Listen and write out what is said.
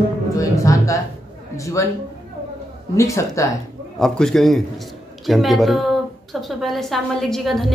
जो इंसान का जीवन निक सकता है। आप कुछ कहेंगे कैंप के बारे में? तो सबसे पहले श्याम मलिक जी का धन्यवाद।